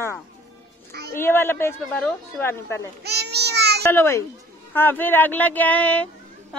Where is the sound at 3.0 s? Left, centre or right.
Right.